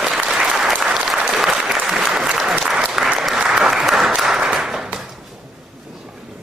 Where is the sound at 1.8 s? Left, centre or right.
Centre.